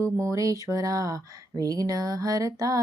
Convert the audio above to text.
मोरेश्वरा, विघ्नहर्ता.